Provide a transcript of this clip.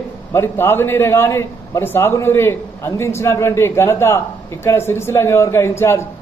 మరి తాగునీరే గాని మరి సాగునీరు అందించినటువంటి ఘనత ఇక్కడ సిరిసిల్ల నియోజకవర్గ ఇన్ఛార్జ్.